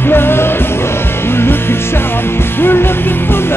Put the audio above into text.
Love. We're looking sharp, we're looking for love.